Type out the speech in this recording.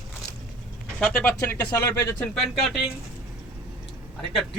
সাথে পাচ্ছেন একটা সালোয়ার, পেয়ে যাচ্ছেন প্যান্ট কাটিং। আর একটা।